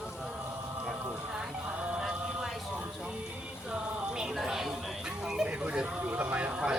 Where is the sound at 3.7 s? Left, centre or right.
Centre.